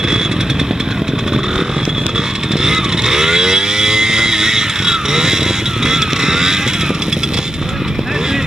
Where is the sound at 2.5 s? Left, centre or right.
Centre.